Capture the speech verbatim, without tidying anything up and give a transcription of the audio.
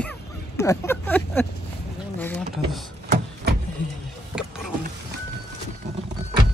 I don't know what this.